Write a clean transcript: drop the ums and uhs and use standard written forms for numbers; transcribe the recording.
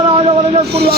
வழங்கக்கூடிய.